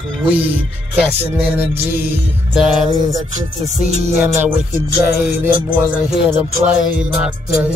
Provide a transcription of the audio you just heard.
Weed, cash and energy. That is the C and that wicked J. Them boys are here to play, not to.